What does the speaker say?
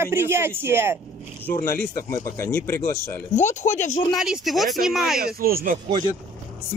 Мероприятие. Журналистов мы пока не приглашали. Вот ходят журналисты, вот Это снимают. Моя служба ходит.